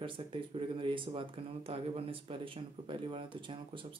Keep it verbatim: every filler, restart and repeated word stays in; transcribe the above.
कर सकते हैं, इस वीडियो के अंदर ये सब बात करने वाला हूँ। तो आगे बढ़ने से पहले चैनल पर पहली बार है तो चैनल को सब्सक्राइब।